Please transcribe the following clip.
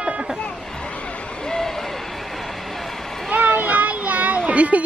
Yeah.